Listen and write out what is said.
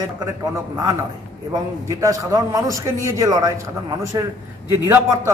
সরকারের টনক না নড়ে এবং যেটা সাধারণ মানুষকে নিয়ে যে লড়াই, সাধারণ মানুষের যে নিরাপত্তা।